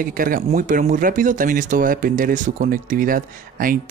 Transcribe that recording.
Que carga muy pero muy rápido. También esto va a depender de su conectividad a